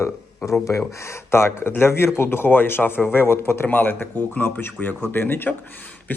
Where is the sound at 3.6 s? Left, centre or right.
Left.